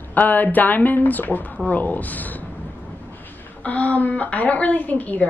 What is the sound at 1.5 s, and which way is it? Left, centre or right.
Speech, left.